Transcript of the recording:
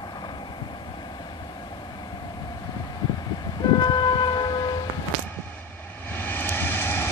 (no speech)